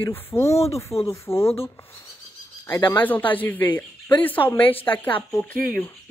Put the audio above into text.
Fundo, fundo, fundo. Aí dá mais vontade de ver. Principalmente daqui a pouquinho.